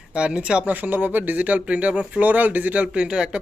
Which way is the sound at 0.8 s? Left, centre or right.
Right.